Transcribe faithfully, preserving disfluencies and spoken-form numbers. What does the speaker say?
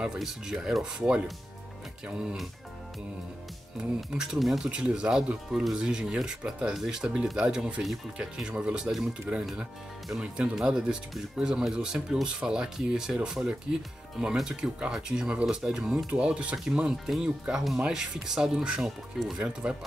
Isso de aerofólio, né, que é um, um, um instrumento utilizado pelos engenheiros para trazer estabilidade a um veículo que atinge uma velocidade muito grande, né? Eu não entendo nada desse tipo de coisa, mas eu sempre ouço falar que esse aerofólio aqui, no momento que o carro atinge uma velocidade muito alta, isso aqui mantém o carro mais fixado no chão, porque o vento vai